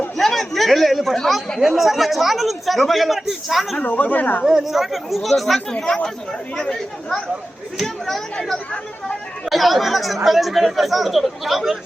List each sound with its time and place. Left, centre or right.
0.2 s a man's voice: centre
3.8 s speech: left
4.4 s speech: centre
5.7 s speech: centre
7.8 s speech: centre
9.5 s speech: centre